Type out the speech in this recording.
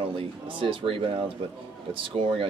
Only assists, rebounds, but scoring.